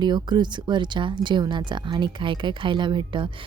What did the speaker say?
क्रूजवरच्या जेवणाचा आणि काय काय खायला भेटतं.